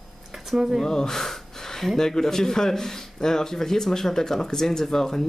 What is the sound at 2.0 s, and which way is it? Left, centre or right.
Speech, centre.